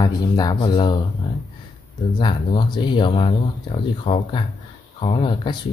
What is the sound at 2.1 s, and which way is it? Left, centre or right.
Speech, centre.